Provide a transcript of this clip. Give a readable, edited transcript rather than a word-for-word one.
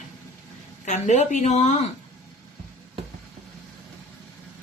กันเด้อพี่น้อง